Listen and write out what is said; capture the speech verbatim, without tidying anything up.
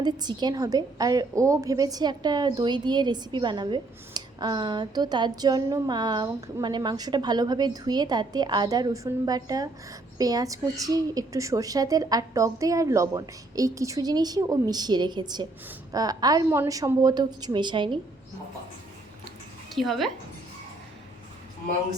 আমাদের চিকেন হবে, আর ও ভেবেছে একটা দই দিয়ে রেসিপি বানাবে। তো তার জন্য মা মানে মাংসটা ভালোভাবে ধুয়ে তাতে আদা রসুন বাটা, পেঁয়াজ কুচি, একটু সরষা তেল আর টক দই আর লবণ, এই কিছু জিনিসই ও মিশিয়ে রেখেছে। আর মনে সম্ভবত কিছু মেশায়নি। কি হবে? মাংস।